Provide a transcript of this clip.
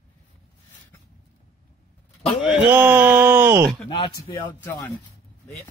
Whoa! Not to be outdone.